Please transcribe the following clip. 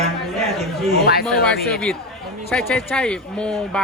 ดูแลเต็มที่ โมบายเซอร์วิสใช่ใช่ใช่โมบ